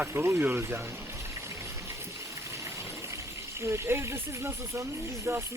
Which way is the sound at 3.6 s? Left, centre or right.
Right.